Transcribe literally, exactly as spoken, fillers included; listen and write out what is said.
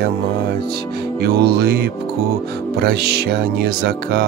Мать и улыбку прощанье заката.